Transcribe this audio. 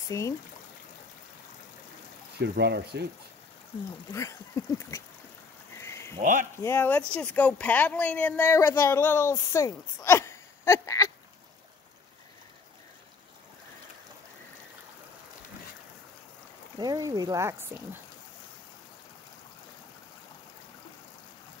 Scene. Should have brought our suits. Oh, What? Yeah, let's just go paddling in there with our little suits. Very relaxing.